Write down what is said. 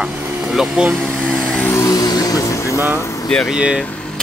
Lokpom, plus précisément derrière.